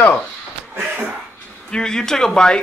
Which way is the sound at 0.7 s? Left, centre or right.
Right.